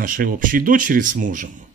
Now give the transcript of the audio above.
Нашей общей дочери с мужем.